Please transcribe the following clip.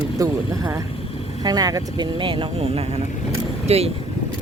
ตูดนะคะ ข้างหน้าก็จะเป็นแม่น้องหนูนาเนาะจุย